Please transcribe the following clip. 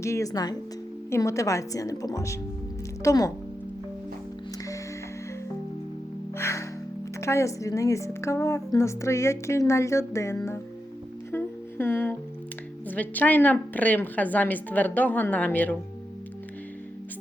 Дії знають, і мотивація не поможе. Тому така я собі нині святкова настроєтельна людина. Звичайна примха замість твердого наміру.